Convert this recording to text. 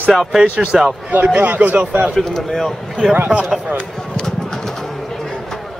Yourself, pace yourself. The bee goes out faster than the mail. Yeah, front.